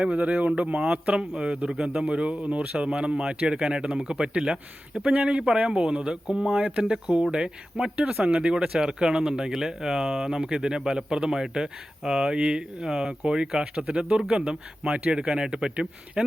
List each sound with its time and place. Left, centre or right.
0.0 s speech: right; by 2.0 s centre
2.0 s speech: right